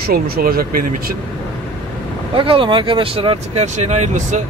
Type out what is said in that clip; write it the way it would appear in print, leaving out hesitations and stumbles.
Olmuş olacak benim için. Bakalım arkadaşlar, artık her şeyin hayırlısı.